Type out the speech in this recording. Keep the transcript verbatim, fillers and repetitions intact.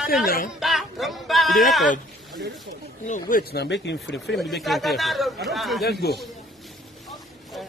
Say now. You dey record? No, wait now, make him free. Free make him free. Let's go.